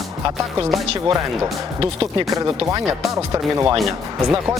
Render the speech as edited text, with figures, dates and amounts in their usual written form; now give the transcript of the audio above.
А також здачі в оренду, доступні кредитування та розтермінування. Знаходьтеся.